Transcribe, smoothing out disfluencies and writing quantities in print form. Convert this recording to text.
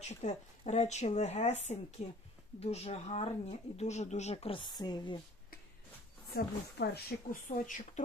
Бачите, речі легесенькі, дуже гарні і дуже-дуже красиві. Це був перший кусочок.